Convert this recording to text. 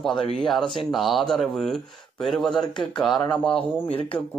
பதவி, அரசின் ஆதரவு பெறுவதற்கு காரணமாகவும் இருக்க.